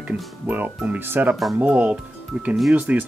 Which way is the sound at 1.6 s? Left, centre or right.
Right.